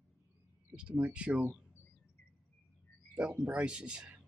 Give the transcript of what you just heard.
Just to make sure. Belt and braces.